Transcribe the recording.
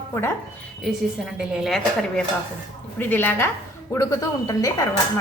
కూడా వేసేసానండి, లేత కరివేపాకు. ఇప్పుడు ఇది ఇలాగా ఉడుకుతూ ఉంటుంది. తర్వాత.